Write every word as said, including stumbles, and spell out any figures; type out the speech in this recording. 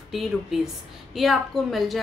Rupees ये आपको मिल जाए।